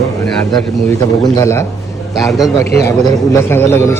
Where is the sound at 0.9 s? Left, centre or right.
Centre.